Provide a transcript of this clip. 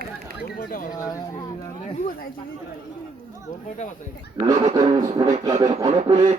নবতরুণ sporting ক্লাবের অনুকূলে।